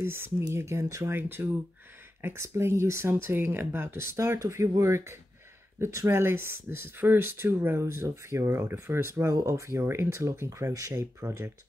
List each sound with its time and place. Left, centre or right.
0.0 s speech: right
1.1 s speech: right
4.4 s speech: right
10.6 s speech: right